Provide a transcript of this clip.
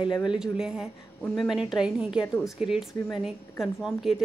वाले झूले हैं उनमें मैंने ट्राई नहीं किया, तो उसके रेट्स भी मैंने कंफर्म किए थे।